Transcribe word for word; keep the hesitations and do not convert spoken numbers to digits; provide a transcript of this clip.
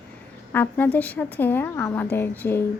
আপনাদের সাথে আমাদের যেই।